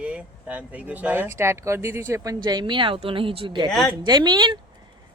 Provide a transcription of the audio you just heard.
Time થઈ ગયો છે. બાઇક સ્ટાર્ટ કરી દીધી છે, પણ જયમીન આવતો નહીં જગ્યાએથી. જયમીન.